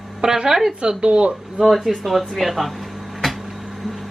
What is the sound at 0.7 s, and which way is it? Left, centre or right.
Speech, right.